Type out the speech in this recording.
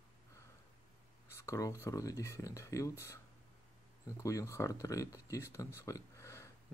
Scroll through the different fields, including heart rate, distance, like.